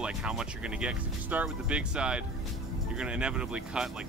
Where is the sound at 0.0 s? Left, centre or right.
Centre.